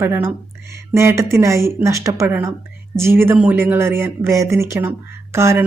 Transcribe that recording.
നേട്ടത്തിനായി നഷ്ടപ്പെടണം. ജീവിത മൂല്യങ്ങളറിയാൻ വേദനിക്കണം. കാരണം.